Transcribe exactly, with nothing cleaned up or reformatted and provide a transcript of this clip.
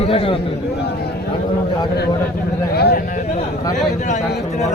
ఆటోలు ఉంటే ఆటోలు వాటర్.